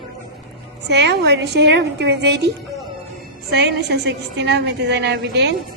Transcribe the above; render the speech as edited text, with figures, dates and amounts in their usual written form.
Saya Wani Syahirah binti Zaidi. Saya Nasha Kristina binti Zainal Abidin.